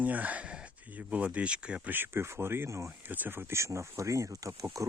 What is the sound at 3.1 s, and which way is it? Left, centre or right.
Speech, right.